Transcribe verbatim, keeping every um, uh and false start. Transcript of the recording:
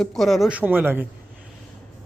করারও সময় লাগে।